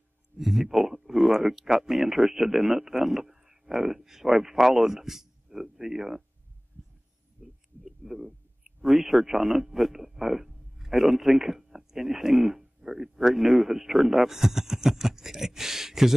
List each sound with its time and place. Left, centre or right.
0.4 s speech: centre
7.4 s a sound: right
7.8 s speech: centre